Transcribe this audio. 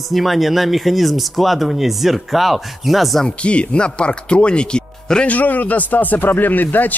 Внимание на механизм складывания зеркал, на замки, на парктроники. Range Rover достался проблемный датчик.